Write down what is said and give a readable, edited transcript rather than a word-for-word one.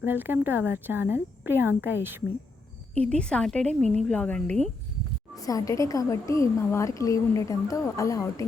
Welcome to our channel Priyanka Yashmi. ఇది Saturday mini vlog అండి. Saturday కాబట్టి మా వారికి లీవ్ ఉండటంతో అలా అవుటింగ్.